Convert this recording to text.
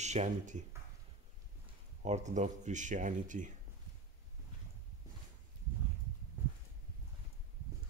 Christianity, Orthodox Christianity.